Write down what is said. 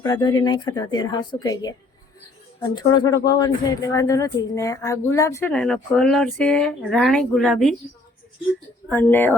કપડાં દોરી નાખ્યા તો અત્યારે હાવ સુકાઈ ગયા અને થોડો થોડો પવન છે એટલે વાંધો નથી. ને આ ગુલાબ છે ને, એનો કલર છે રાણી ગુલાબી અને.